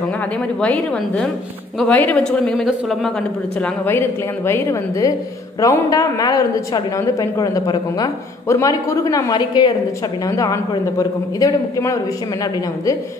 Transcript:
அதே மாதிரி வயிறு வந்து உங்கள் வயிறு வச்சு கூட மிக மிக சுலபமாக கண்டுபிடிச்சிடலாங்க. வயிறு இருக்கு இல்லைங்க, அந்த வயிறு வந்து ரவுண்டாக மேலே இருந்துச்சு அப்படின்னா வந்து பெண் குழந்தை பிறக்குங்க. ஒரு மாதிரி குறுகுனா மாதிரி கீழே இருந்துச்சு அப்படின்னா வந்து ஆண் குழந்தை பிறக்கும். இதை விட முக்கியமான ஒரு விஷயம் என்ன அப்படின்னா வந்து